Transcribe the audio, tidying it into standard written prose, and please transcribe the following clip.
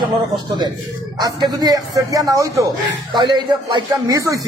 কষ্ট দেয়। আজকে যদি একচেটিয়া না হইতো, তাহলে এই যে ফ্লাইটটা মিস হয়েছে।